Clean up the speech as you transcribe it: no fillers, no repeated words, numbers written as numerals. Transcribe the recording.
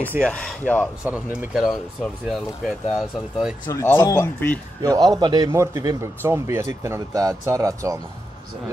Ja sanois nyt mikä on, se oli siellä lukee tää, se oli toi Se oli Alba, Zombie. Joo, Alba dei Morti Vimpi Zombie ja sitten oli tää Zarazom.